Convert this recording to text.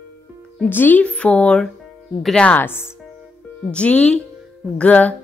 G for grass. G, G.